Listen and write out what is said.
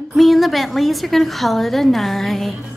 Me and the Bentleys are gonna call it a night.